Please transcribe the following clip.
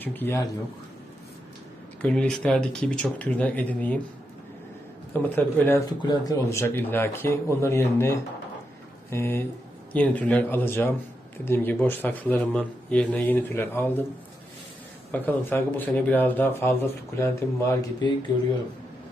Çünkü yer yok. Gönül isterdi ki birçok türden edineyim. Ama tabii ölen sukulentler olacak illaki. Onların yerine yeni türler alacağım. Dediğim gibi boş saksılarımın yerine yeni türler aldım. Bakalım, sanki bu sene biraz daha fazla sukulentim var gibi görüyorum.